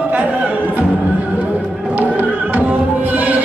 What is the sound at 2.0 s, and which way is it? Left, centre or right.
Music, right.